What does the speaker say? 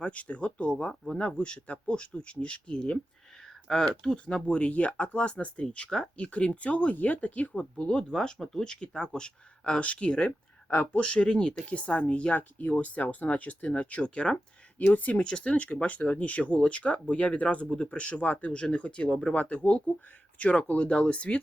Бачите, готова, вона вишита по штучній шкірі. Тут в наборі є атласна стрічка, і крім цього, є таких от було два шматочки також шкіри. По ширині такі самі, як і ось ця основна частина чокера. І оціми частиночки, бачите, одні ще голочка, бо я відразу буду пришивати, вже не хотіла обривати голку. Вчора, коли дали світло,